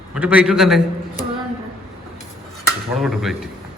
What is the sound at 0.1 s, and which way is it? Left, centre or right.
Speech, centre.